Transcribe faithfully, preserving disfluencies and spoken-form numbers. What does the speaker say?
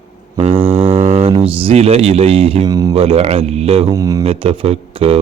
മാ നുസ്സില ഇലൈഹിം വലഅല്ലഹും യതഫക്കറൂൻ.